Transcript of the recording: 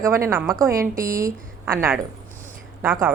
జరగవని నమ్మకం ఏంటి అన్నాడు. నాకు.